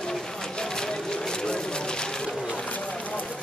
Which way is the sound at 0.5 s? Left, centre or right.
Left.